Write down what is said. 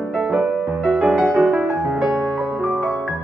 (no speech)